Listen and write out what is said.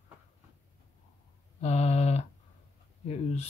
It was